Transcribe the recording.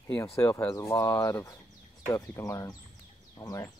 He himself has a lot of stuff you can learn on there.